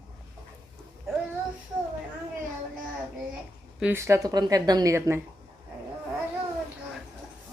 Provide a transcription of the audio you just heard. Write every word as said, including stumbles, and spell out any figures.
पियुषला तोपर्यंत काय दम निघत नाही.